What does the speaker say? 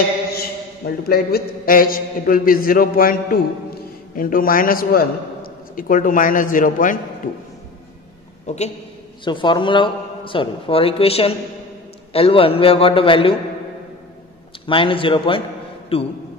H, multiply it with h, it will be 0.2 into minus 1 equal to minus 0.2. Okay, so for equation L1 we have got the value minus 0.2.